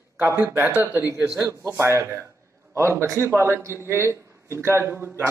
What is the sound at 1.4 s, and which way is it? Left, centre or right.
A man's voice, right.